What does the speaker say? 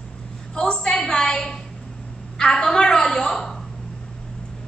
Hosted by Atom Araullo.